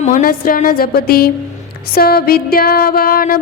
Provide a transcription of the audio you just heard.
मनस्रण जपती स विद्यावान.